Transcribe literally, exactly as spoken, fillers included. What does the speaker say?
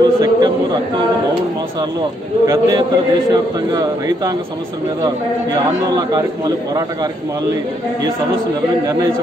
September, October, November మాసాల్లో పెద్ద ఎత్తున దేశవ్యాప్తంగా రైతాంగ సమస్యల మీద ఈ ఆందోళన కార్యక్రమాలు, పోరాట కార్యక్రమాలని ఈ సదస్సు నిర్ణయించ.